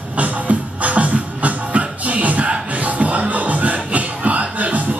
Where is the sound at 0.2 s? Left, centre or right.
Right.